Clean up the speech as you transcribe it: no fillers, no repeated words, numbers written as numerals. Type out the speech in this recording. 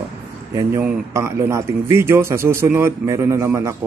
Yan yung pangatlo nating video. Sa susunod, meron na naman ako.